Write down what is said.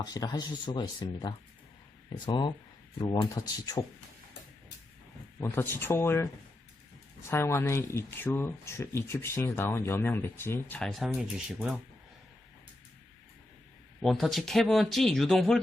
낚시를 하실 수가 있습니다. 그래서 이 원터치 촉을 사용하는 EQ 피싱에서 나온 여명 맥지 잘 사용해 주시고요. 원터치 캡은 찌 유동.